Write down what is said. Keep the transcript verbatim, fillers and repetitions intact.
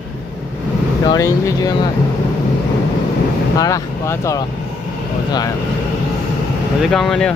九零七军爱。好了，我要走了，我是来了，我是刚刚六。